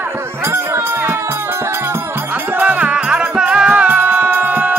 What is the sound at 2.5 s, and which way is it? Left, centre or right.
Music, right.